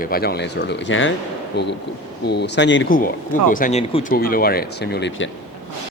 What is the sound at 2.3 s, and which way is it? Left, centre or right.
Speech, left.